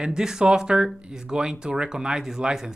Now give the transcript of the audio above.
And this software is going to recognize this license.